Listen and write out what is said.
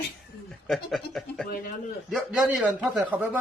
รวยแล้วเลิก เดี๋ยวนี้มันพอเสร็จเขาไปเบิ่ง